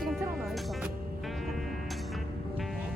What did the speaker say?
지금 틀어놔 있어.